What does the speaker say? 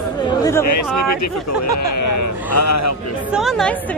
A little bit It's a little bit difficult. Yeah. I help you. So nice to